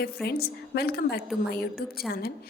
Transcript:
Friends, welcome back to my YouTube channel.